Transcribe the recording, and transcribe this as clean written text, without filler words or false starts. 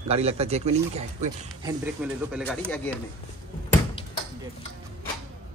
गाड़ी लगता है जैक में नहीं है क्या है? हैंड ब्रेक में ले लो पहले गाड़ी या गियर में।